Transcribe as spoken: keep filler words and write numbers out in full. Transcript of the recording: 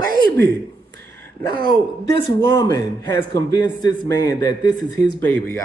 Baby. Now, this woman has convinced this man that this is his baby.